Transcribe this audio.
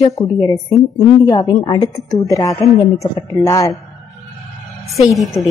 குடியரசின் இந்தியாவின் அடுத்த தூதராக நியமிக்கப்பட்டுள்ளார். செய்தித்துளி.